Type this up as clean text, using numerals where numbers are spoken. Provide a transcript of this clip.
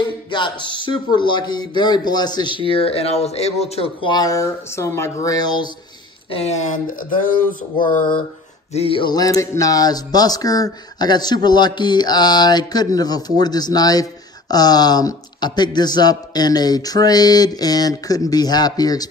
Got super lucky, very blessed this year, and I was able to acquire some of my grails, and those were the Olamic Knives Busker. I got super lucky. I couldn't have afforded this knife. I picked this up in a trade and couldn't be happier.